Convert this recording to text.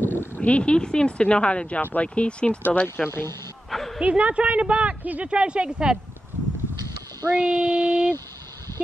He seems to know how to jump. Like, he seems to like jumping. He's not trying to bark. He's just trying to shake his head. Breathe.